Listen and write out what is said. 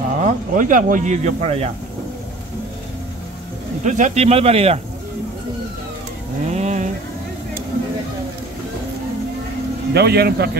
Ah, oiga, voy a ir yo para allá. Entonces ya tiene más variedad. Ya oyeron para que